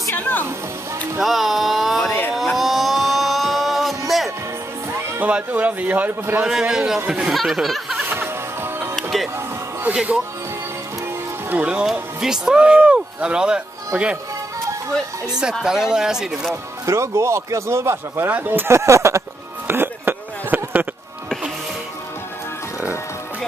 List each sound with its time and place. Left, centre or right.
0.1 s music: left
1.2 s a sound: centre
5.2 s a man's voice: centre
6.4 s speech: centre
8.1 s music: right
8.9 s music: centre
11.5 s speech: centre
15.6 s speech: centre
16.8 s speech: right
19.7 s a sound: right